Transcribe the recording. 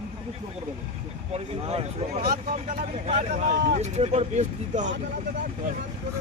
বেস্টের পর বেস্ট দিতে হবে।